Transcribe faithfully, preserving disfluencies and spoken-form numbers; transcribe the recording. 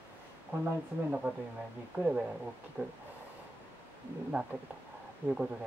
こんなに詰めるのかというぐらいびっくりぐらい大きくなってるということで。